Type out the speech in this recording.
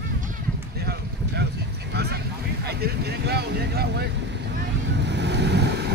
Déjalo, déjalo, si pasa. Ahí tiene clavo, ahí.